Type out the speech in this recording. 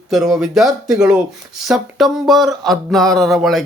ವಿದ್ಯಾರ್ಥಿಗಳು ಸೆಪ್ಟೆಂಬರ್ 16ರ ಒಳಗೆ.